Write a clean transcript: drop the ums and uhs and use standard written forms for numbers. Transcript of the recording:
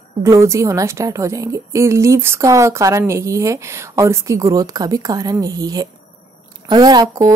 ग्लोजी होना स्टार्ट हो जाएंगे। ये लीव्स का कारण यही है और इसकी ग्रोथ का भी कारण यही है। अगर आपको